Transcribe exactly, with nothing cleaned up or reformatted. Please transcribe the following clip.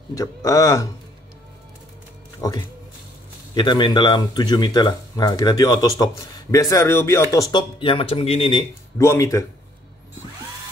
Sekejap. Ah. Okey. Kita main dalam tujuh meter lah. Ha, kita tengok auto stop. Biasa Ryobi auto stop yang macam gini ni dua meter.